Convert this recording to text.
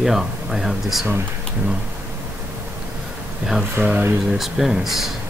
Yeah, I have this one, you know. I have user experience.